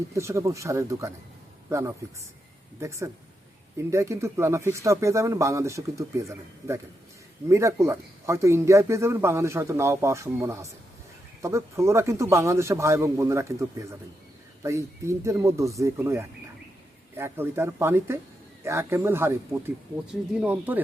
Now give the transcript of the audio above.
কীটনাশক এবং সারের দোকানে প্লানোফিক্স দেখছেন, ইন্ডিয়ায় কিন্তু প্লানোফিক্সটাও পেয়ে যাবেন, বাংলাদেশেও কিন্তু পেয়ে যাবেন। দেখেন মিরাকুলান হয়তো ইন্ডিয়ায় পেয়ে যাবেন, বাংলাদেশে হয়তো নাও পাওয়ার সম্ভাবনা আছে, তবে ফ্লোরা কিন্তু বাংলাদেশে ভাই এবং বোনেরা কিন্তু পেয়ে যাবেন। তাই এই তিনটের মধ্যে যে কোনো একটা 1 লিটার পানিতে 1 ml হারে প্রতি 25 দিন অন্তর।